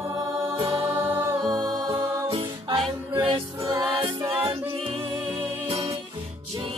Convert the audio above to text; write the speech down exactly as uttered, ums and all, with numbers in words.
I'm grateful as can be.